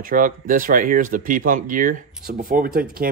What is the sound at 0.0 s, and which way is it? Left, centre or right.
Speech, right.